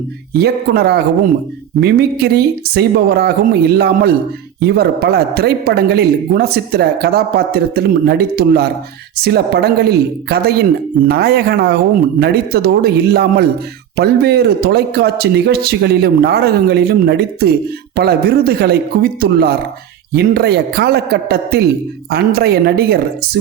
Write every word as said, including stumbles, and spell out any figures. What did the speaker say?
இயக்குனராகவும் mimicry செய்பவராகவும் இல்லாமல் இவர் பல திரைப்படங்களில் குணசித்திர கதாபாத்திரத்திலும் நடித்துள்ளார். சில படங்களில் கதையின் நாயகனாகவும் நடித்ததோடு இல்லாமல் பல்வேறு தொலைக்காட்சி நிகழ்ச்சிகளிலும் நாடகங்களிலும் நடித்து பல விருதுகளை குவித்துள்ளார். இன்றைய காலகட்டத்தில் அன்றைய நடிகர்.